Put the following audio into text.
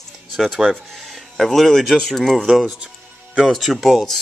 So that's why I've literally just removed those two bolts.